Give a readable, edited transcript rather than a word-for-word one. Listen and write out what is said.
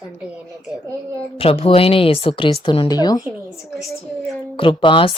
ప్రభు అయిన యేసుక్రీస్తు నుండి కృపా.